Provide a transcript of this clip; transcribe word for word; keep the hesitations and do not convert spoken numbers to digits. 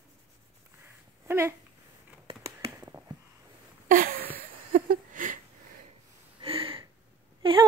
Come here. Hey, how